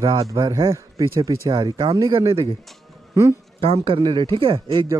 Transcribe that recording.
रात भर है पीछे पीछे आ रही, काम नहीं करने देगी। काम करने दे, ठीक है। एक जगह।